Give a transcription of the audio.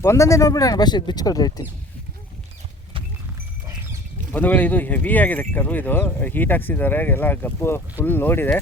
ಒಂದೊಂದೇ ನೋಡ್ಬಿಡೋಣ ಬಸ್, ಇದು ಬಿಚ್ಕೊಳ್ರಿ, ಹೇಳ್ತೀನಿ. ಬಂಧುಗಳು, ಇದು ಹೆವಿ ಆಗಿದೆ ಕರು. ಇದು ಹೀಟ್ ಹಾಕ್ಸಿದ್ದಾರೆ, ಎಲ್ಲ ಗಬ್ಬು ಫುಲ್ ಲೋಡ್ ಇದೆ.